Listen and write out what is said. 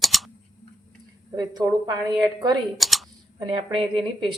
હવે થોડું પાણી એડ કરી અને આપણે તેની પેસ્ટ.